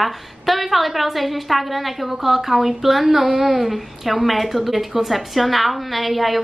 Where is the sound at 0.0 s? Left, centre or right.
Centre.